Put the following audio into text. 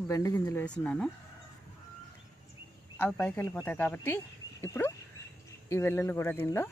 బెండ గింజలు వేస్తున్నాను, అవి పైకి వెళ్ళిపోతాయి కాబట్టి ఇప్పుడు ఈ వెల్లుల్లి కూడా దీనిలో.